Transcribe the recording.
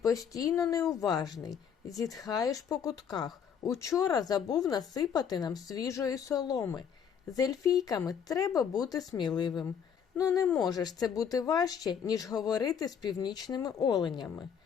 Постійно неуважний, зітхаєш по кутках. Учора забув насипати нам свіжої соломи. З ельфійками треба бути сміливим. Ну не може ж це бути важче, ніж говорити з північними оленями.